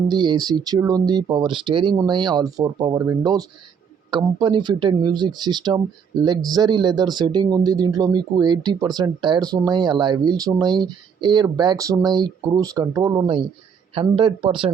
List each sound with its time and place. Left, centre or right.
0.1 s speech: centre